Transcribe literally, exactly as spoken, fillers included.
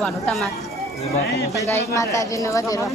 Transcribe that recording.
તમારે. ગાઈસ, માતાજીને વધેરો.